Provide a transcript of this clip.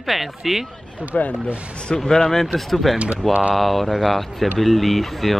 Pensi? Stupendo, veramente stupendo. Wow ragazzi, è bellissimo.